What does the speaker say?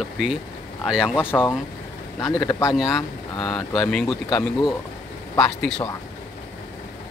Lebih ada yang kosong. Nanti kedepannya 2 minggu 3 minggu pasti soak.